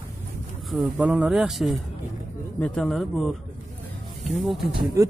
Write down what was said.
Xo'p, balonlari yaxshi. Metanlari bor. 2006-yil.